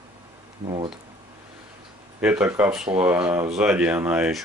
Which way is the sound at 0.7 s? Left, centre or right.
Centre.